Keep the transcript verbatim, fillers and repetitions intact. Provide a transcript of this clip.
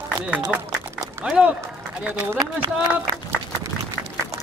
せーの、毎度ありがとうございました。